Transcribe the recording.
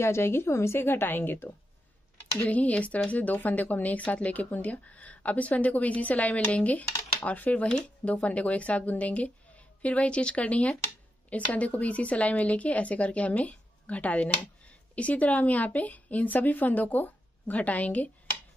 आ जाएगी जब हम इसे घटाएंगे। तो देखिए ये इस तरह से दो फंदे को हमने एक साथ लेके बुन दिया। अब इस फंदे को भी इसी सिलाई में लेंगे और फिर वही दो फंदे को एक साथ बुन देंगे। फिर वही चीज़ करनी है, इस फंदे को भी इसी सिलाई में लेके ऐसे करके हमें घटा देना है। इसी तरह हम यहाँ पे इन सभी फंदों को घटाएंगे।